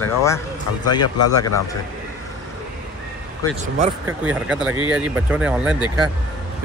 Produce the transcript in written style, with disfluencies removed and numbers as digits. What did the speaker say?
लगा हुआ है अल्जाइया प्लाजा के नाम से। कोई स्मर्फ का कोई हरकत लगी है जी, बच्चों ने ऑनलाइन देखा है।